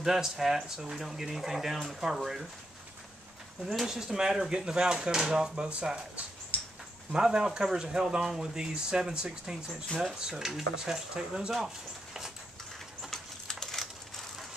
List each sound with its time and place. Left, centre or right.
0.0 s speech: centre
3.6 s speech: centre
6.5 s a sound: left
7.1 s speech: centre
13.5 s crushing: centre